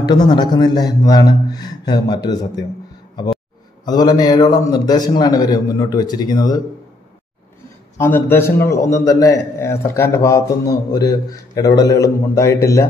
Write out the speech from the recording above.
മറ്റൊന്നും നടക്കുന്നില്ല എന്നതാണ് മറ്റൊരു സത്യം. അപ്പോൾ അതുപോലെ തന്നെ 7ഓളം നിർദ്ദേശങ്ങളാണ് ഇവർ മുന്നോട്ട് വച്ചിരിക്കുന്നത്. ആ നിർദ്ദേശങ്ങൾ ഒന്നും തന്നെ സർക്കാരിന്റെ ഭാഗത്തുനിന്ന് ഒരു ഇടപെടലുകളും ഉണ്ടായിട്ടില്ല.